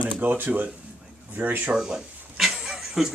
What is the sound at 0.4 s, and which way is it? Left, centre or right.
Speech, right.